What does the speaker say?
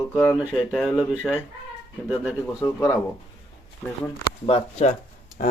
করানো সেটাই হলো বিষয়, কিন্তু এদেরকে গোসল করাবো। দেখুন বাচ্চা।